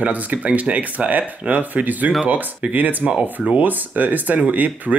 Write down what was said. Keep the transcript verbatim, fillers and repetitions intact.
Also es gibt eigentlich eine extra App, ne, für die Syncbox. Genau. Wir gehen jetzt mal auf Los. Äh, ist dein Hue Bridge